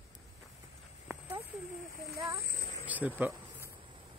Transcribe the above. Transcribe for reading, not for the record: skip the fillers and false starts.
Pourquoi tu là? Je sais pas.